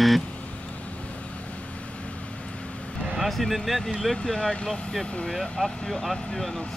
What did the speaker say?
Aangezien het net niet lukte, ga ik nog een keer proberen. 8 uur, 8 uur en dan.